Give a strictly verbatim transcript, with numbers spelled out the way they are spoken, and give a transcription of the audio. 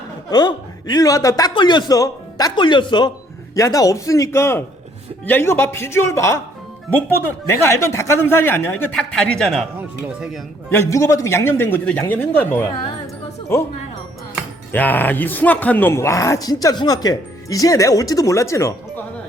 어? 일로 와. 나 딱 걸렸어. 딱 걸렸어. 야, 나 없으니까. 야, 이거 봐. 비주얼 봐. 못 보던 내가 알던 닭가슴살이 아니야. 이거 닭 다리잖아. 형 주려고 세 개 한 거야. 야, 누가 봐도 그 양념된 거지. 너 양념한 거야, 뭐야? 아, 그거 소금만 오빠. 야, 이 숭악한 놈. 와, 진짜 숭악해. 이제 내가 올지도 몰랐지, 너. 형거 하나.